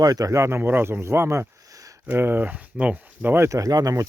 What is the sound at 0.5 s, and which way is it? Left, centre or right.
Speech, right.